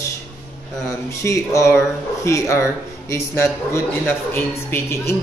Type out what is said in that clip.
She or he are is not good enough in speaking.